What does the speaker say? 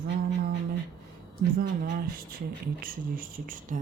Mamy 12 i 34.